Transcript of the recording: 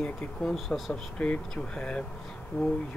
है कि कौन सा सबस्ट्रेट जो है वो।